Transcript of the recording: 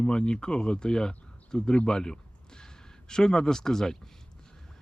Нема нікого, то я тут рибалю. Що треба сказати?